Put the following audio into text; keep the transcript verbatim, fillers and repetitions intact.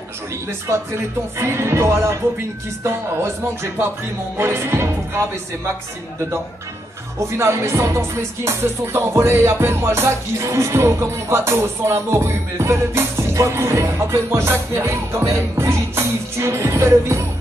Joli. Laisse pas traîner ton fil ou t'auras la bobine qui se tend. Heureusement que j'ai pas pris mon Moleskine pour graver ces maximes dedans. Au final, mes sentences mesquines se sont envolées. Appelle-moi Jacques Yves Cousteau comme mon bateau sans la morue. Mais fais-le vite, tu vois couler. Appelle-moi Jacques Mesrine quand mes rimes fugitives tu mais fais-le vite.